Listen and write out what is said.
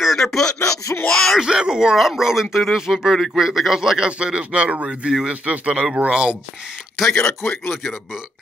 And they're putting up some wires everywhere. I'm rolling through this one pretty quick because, like I said, it's not a review. It's just an overall taking a quick look at a book.